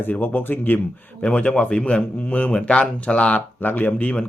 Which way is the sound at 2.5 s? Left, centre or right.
Centre.